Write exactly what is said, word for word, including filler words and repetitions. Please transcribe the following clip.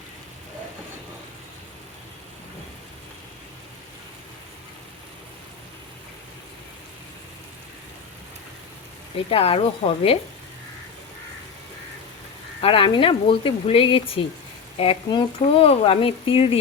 এটা আরও হবে। আর আমি না বলতে ভুলে গেছি, এক মুঠো আমি তিল।